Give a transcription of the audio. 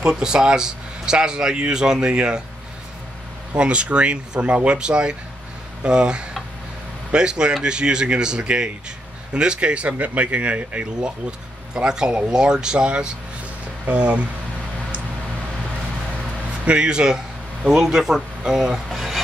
Put the sizes I use on the screen for my website. Basically, I'm just using it as a gauge. In this case, I'm making what I call a large size. I'm going to use a little different.